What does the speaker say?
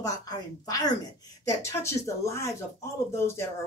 About our environment that touches the lives of all of those that are